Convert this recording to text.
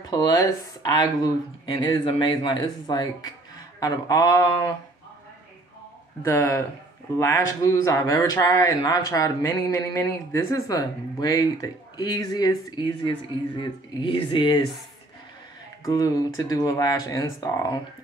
Plus eye glue, and it is amazing. Like, this is like, out of all the lash glues I've ever tried, and I've tried many, many, many, this is the easiest, easiest, easiest, easiest glue to do a lash install.